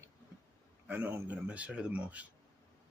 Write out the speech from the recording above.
I know I'm gonna miss her the most.